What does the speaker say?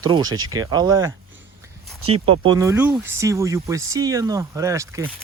Трошечки, але типа по нулю, сівою посіяно, рештки.